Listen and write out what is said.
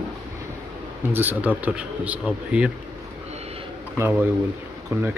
And this adapter is up here. Now I will connect.